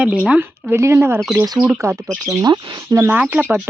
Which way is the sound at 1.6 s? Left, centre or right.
Right.